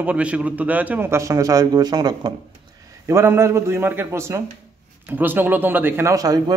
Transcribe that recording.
উপর বেশি গুরুত্ব দেওয়া হয়েছে এবং তার সঙ্গে স্বাভাবিকভাবে সংরক্ষণ। এবার আমরা আসবো 2 মার্কের প্রশ্ন। প্রশ্নগুলো তোমরা দেখে নাও। স্বাভাবিকভাবে।